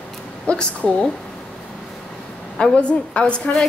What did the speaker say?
Looks cool. I was kind of